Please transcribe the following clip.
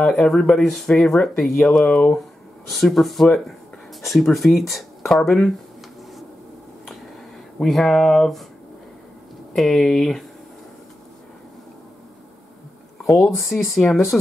Everybody's favorite, the yellow Superfeet carbon. We have a old CCM. This was